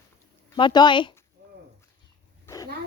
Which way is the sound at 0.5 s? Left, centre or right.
Centre.